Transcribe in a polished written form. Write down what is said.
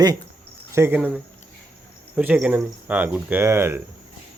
ഏയ് ഷേക്കന്നെ, ഒരു ഷേക്കന്നെ. ആ, ഗുഡ് ഗേൾ.